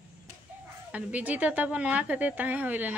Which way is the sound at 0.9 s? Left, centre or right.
Right.